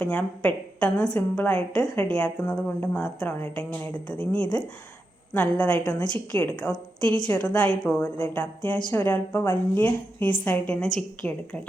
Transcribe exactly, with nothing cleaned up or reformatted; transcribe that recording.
അപ്പം ഞാൻ പെട്ടെന്ന് സിമ്പിളായിട്ട് റെഡിയാക്കുന്നത് കൊണ്ട് മാത്രമാണ് കേട്ടോ ഇങ്ങനെ എടുത്തത്. ഇനി ഇത് നല്ലതായിട്ടൊന്ന് ചിക്കിയെടുക്കുക. ഒത്തിരി ചെറുതായി പോകരുത് കേട്ടോ. അത്യാവശ്യം ഒരല്പം വലിയ പീസായിട്ട് തന്നെ ചിക്കിയെടുക്കുക കേട്ടോ.